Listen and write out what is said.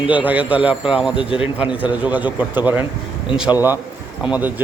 হয়ে থাকে তাহলে আপনারা আমাদের জেরিন ফার্নিচারে যোগাযোগ করতে পারেন ইনশাল্লাহ। আমাদের।